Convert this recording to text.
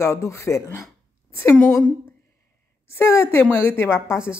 Ricardo fè l. Timoun, se rete mwen rete m ap pase.